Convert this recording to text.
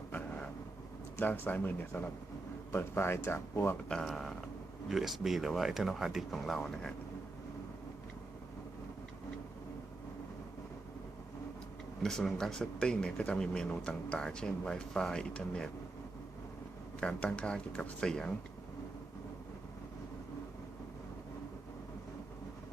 ด้านซ้ายมือเนี่ยสำหรับเปิดไฟล์จากพวกUSB หรือว่า external hard disk ของเรานะฮะ ในส่วนของการ setting เนี่ยก็จะมีเมนูต่างๆ เช่น Wi-Fi อินเทอร์เน็ต การตั้งค่าเกี่ยวกับเสียง